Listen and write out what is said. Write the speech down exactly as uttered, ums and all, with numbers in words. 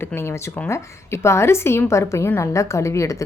நீங்கள் வச்சுக்கோங்க. இப்போ அரிசியும் பருப்பையும் நல்லா கழுவி எடுத்து.